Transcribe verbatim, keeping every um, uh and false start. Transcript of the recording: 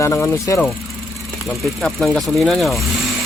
Ng ano sir, oh. Ng pick up ng gasolina niya, oh.